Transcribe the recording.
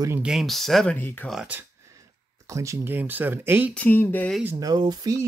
Including Game 7 he caught. Clinching Game 7. 18 days, no fee.